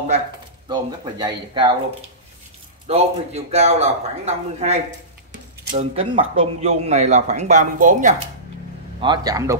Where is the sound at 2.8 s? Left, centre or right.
Right.